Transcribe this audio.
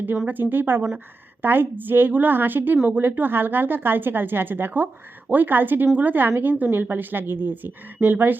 ডিম আমরা চিনতেই পারবো না। তাই যেগুলো হাঁসের ডিম ওগুলো একটু হালকা হালকা কালচে কালচে আছে, দেখো ওই কালচে ডিমগুলোতে আমি কিন্তু নেল পালিশ লাগিয়ে দিয়েছি। Nail polish.